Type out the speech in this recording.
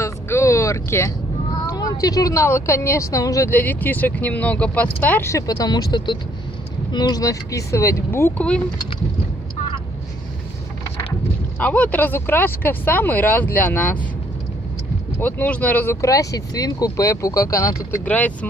С горки. Ну, эти журналы, конечно, уже для детишек немного постарше, потому что тут нужно вписывать буквы. А вот разукрашка в самый раз для нас. Вот нужно разукрасить свинку Пеппу, как она тут играет с